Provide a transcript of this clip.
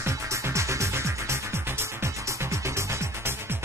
(no speech)